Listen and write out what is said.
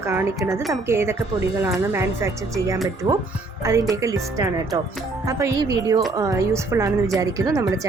കാണിക്കുന്നത് നമുക്ക് ഏതൊക്കെ പൊടികളാണ് മാനുഫാക്ചർ ചെയ്യാൻ പറ്റുമോ അതിന്റെയൊക്കെ ലിസ്റ്റാണ് കേട്ടോ. അപ്പോൾ ഈ വീഡിയോ യൂസ്ഫുൾ ആണെന്ന് വിചാരിക്കുന്നു. നമ്മുടെ